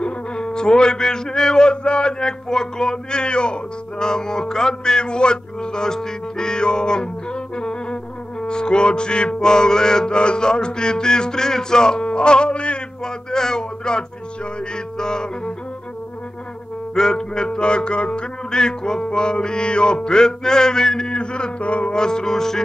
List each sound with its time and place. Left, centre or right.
0.0 s a sound: left
13.0 s music: centre
16.9 s music: centre; by 21.9 s left
21.9 s music: centre